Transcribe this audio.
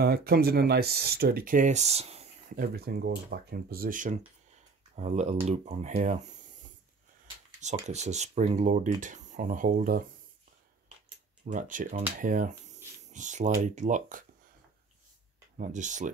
Comes in a nice sturdy case. Everything goes back in position. A little loop on here. Sockets are spring loaded on a holder. Ratchet on here. Slide lock. That just slips.